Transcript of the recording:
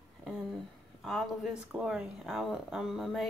In all of its glory. I'm amazed.